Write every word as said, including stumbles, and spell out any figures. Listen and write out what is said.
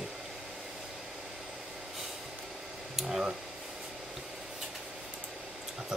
Alright, look. I thought.